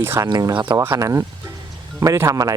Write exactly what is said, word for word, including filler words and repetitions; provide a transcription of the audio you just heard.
อีกคันหนึ่งนะครับ แต่ว่าคันนั้น ไม่ได้ทำอะไร